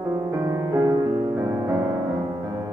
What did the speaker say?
(no speech)